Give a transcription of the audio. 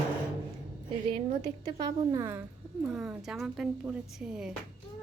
Rainbow দেখতে পাবো না। মা জামা প্যান্ট পরেছে।